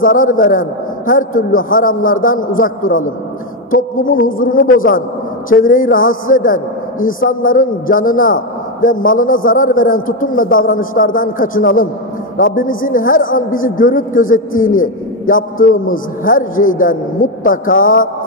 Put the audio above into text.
Zarar veren her türlü haramlardan uzak duralım. Toplumun huzurunu bozan, çevreyi rahatsız eden, insanların canına ve malına zarar veren tutum ve davranışlardan kaçınalım. Rabbimizin her an bizi görüp gözettiğini, yaptığımız her şeyden mutlaka